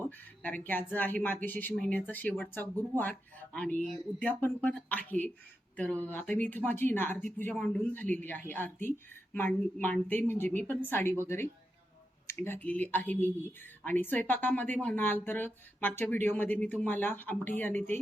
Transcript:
कारण की आज आहे मार्गशीर्ष महिन्याचा शेवटचा गुरुवार आणि उद्यापन पण आहे. तर आता मी इथं माझी ना अर्धी पूजा मांडून झालेली आहे, अर्धी मांडते म्हणजे मी पण साडी वगैरे घातलेली आहे मीही. आणि स्वयंपाकामध्ये म्हणाल तर मागच्या व्हिडिओमध्ये मी तुम्हाला आमटी आणि ते.